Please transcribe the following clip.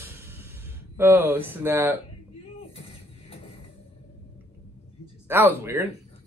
Oh, snap. That was weird.